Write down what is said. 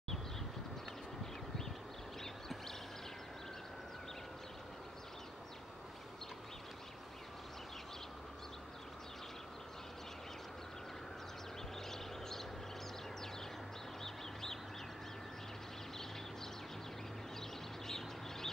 (no speech)